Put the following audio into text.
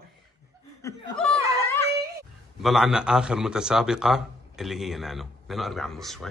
ضل عنا آخر متسابقة اللي هي نانو. نانو قربي على النص شوي.